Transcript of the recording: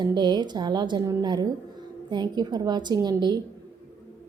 Sunday చాలా జనం ఉన్నారు. Thank you for watching అండి.